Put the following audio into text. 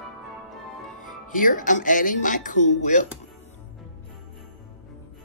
Here I'm adding my Cool Whip.